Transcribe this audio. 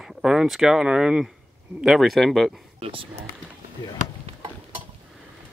Our own scout and our own everything, but. Looks small. Yeah.